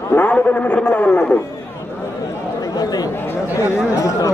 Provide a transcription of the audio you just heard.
4 నిమిషముల ఉన్నది.